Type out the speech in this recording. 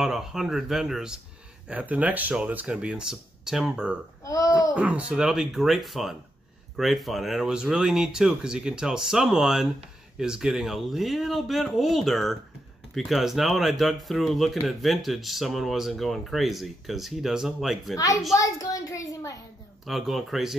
100 vendors at the next show that's going to be in September. Oh. So that'll be great fun. Great fun. And it was really neat, too, because you can tell someone is getting a little bit older, because now when I dug through looking at vintage, someone wasn't going crazy because he doesn't like vintage. I was going crazy in my head, though. Oh, going crazy.